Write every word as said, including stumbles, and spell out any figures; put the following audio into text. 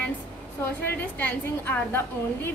And social distancing are the only.